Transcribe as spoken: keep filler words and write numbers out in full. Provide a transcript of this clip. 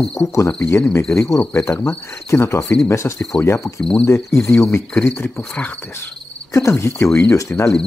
Κούκο να πηγαίνει με γρήγορο πέταγμα και να το αφήνει μέσα στη φωλιά που κοιμούνται οι δύο μικροί τρυποφράχτες. Και όταν βγήκε ο ήλιος την άλλη